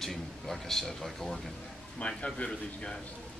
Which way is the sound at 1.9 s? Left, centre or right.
Left.